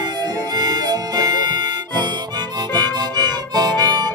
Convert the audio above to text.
(no speech)